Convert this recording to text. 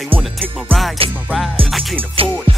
They wanna take my ride, I can't afford.